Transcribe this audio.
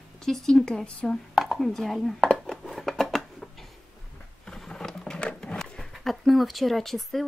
Чистенькое все, идеально. Отмыла вчера часы.